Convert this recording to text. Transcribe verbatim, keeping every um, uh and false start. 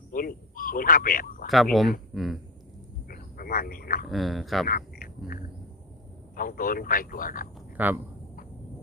ศูนย์ศูนย์ห้าแปด ครับผม อืม ประมาณนี้เนาะ เออครับ ห้าแปด อืม สองตัวมันไปตัวละ ครับ